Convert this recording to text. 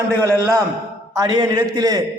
ஆண்டுகள் எல்லாம் அடியனிடத்திலே.